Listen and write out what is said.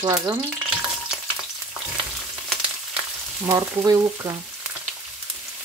Слагам моркова и лука.